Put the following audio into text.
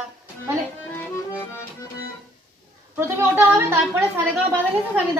মানে প্রথমে ওটা হবে, তারপরে সারেগামা পাধানিসা সানি।